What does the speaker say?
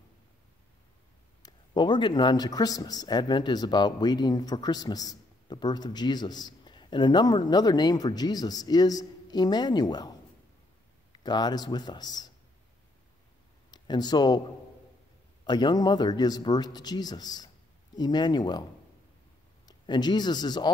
Well, we're getting on to Christmas. Advent is about waiting for Christmas, the birth of Jesus. And another name for Jesus is Emmanuel. God is with us. And so a young mother gives birth to Jesus, Emmanuel. And Jesus is